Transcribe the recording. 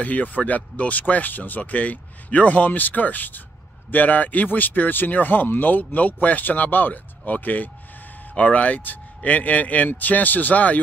Here for those questions, okay? Your home is cursed. There are evil spirits in your home, no question about it, okay? All right? And chances are you